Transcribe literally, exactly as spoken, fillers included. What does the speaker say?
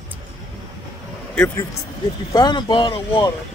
If you if you find a bottle of water.